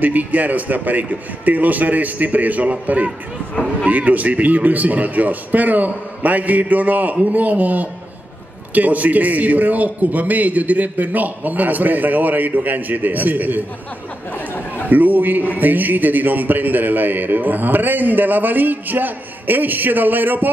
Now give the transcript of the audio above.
Di pigghiari st'apparecchiu, te lo saresti preso l'apparecchio? Iddu sì, perché lui è coraggioso. Però, ma chiddu no. Un uomo che si preoccupa, medio, direbbe no, non me lo prendo. Aspetta che ora iddu cancia idea, aspetta. Sì. Lui decide di non prendere l'aereo, prende la valigia, esce dall'aeroporto.